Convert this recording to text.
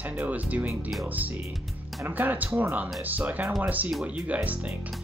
Nintendo is doing DLC. And I'm kind of torn on this, so I kind of want to see what you guys think.